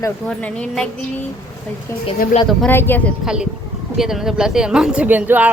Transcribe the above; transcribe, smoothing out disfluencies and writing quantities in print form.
ઢોરને નીણ નાખી દેવી પછી, કેમ કે જબલા તો ભરાઈ ગયા છે, ખાલી બે ત્રણ જબલા છે. માનસી બેન જો.